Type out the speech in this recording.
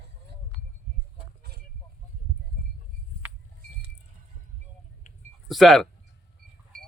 Sir.